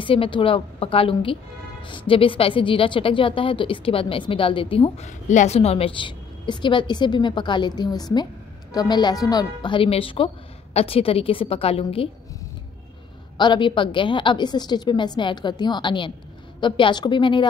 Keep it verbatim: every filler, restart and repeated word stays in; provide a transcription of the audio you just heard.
इसे मैं थोड़ा पका लूँगी। जब ये स्पाइसी जीरा चटक जाता है तो इसके बाद मैं इसमें डाल देती हूँ लहसुन और मिर्च। इसके बाद इसे भी मैं पका लेती हूँ इसमें। तो मैं लहसुन और हरी मिर्च को अच्छे तरीके से पका लूँगी। और अब ये पक गए हैं। अब इस स्टेज पे मैं इसमें ऐड करती हूँ अनियन। तो अब प्याज को भी मैंने।